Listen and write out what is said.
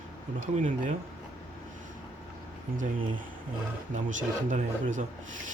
하고 있는데요. 굉장히 나무실이 단단해요. 그래서